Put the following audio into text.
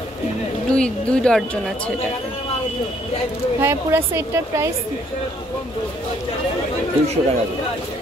দুই ডর্জন আছে এটাতে। ভাইয়া পুরো সেটটার প্রাইস? 200 টাকা।